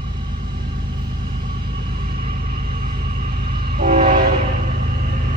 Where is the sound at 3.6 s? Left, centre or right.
Right.